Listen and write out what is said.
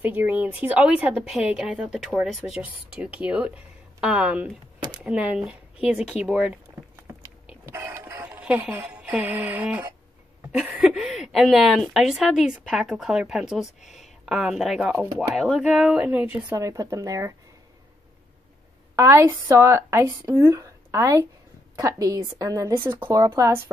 Figurines. He's always had the pig, and I thought the tortoise was just too cute. And then he has a keyboard. And then I just had these pack of colored pencils that I got a while ago, and I just thought I put them there. I cut these, and then this is chloroplast.